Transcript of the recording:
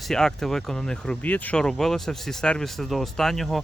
Всі акти виконаних робіт, що робилося, всі сервіси до останнього.